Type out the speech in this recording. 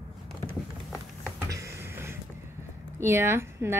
Yeah,